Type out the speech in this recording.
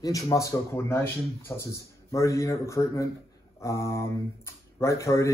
Intramuscular coordination, such as motor unit recruitment, rate coding.